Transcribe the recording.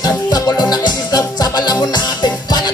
Sa pulo na isap, sa palamunati.